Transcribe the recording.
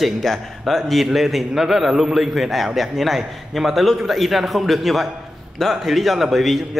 Chỉnh cả. Đó, nhìn lên thì nó rất là lung linh huyền ảo đẹp như thế này, nhưng mà tới lúc chúng ta in ra nó không được như vậy. Đó, thì lý do là bởi vì.